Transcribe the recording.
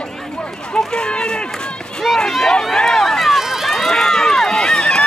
Go get it, Aiden! Run!